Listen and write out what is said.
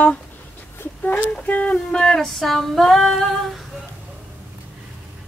Kita akan bersama.